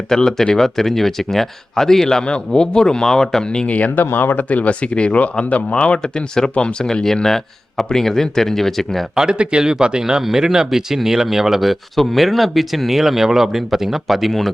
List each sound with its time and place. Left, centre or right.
0.1 s speech: centre
3.7 s speech: left
4.0 s speech: left; by 6.5 s centre
6.5 s speech: left
6.7 s speech: centre
9.1 s speech: centre